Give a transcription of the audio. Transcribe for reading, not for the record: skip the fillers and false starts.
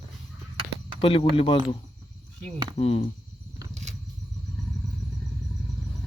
पलीकडली बाजू. ही होय. हम्म.